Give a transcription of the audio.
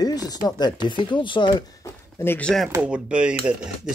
It's not that difficult. So an example would be that this